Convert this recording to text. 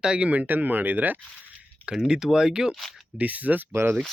Maintain ಮಾಡಿದರೆ ಖಂಡಿತವಾಗಿಯೂ diseases ಬರೋದಕ್ಕೆ.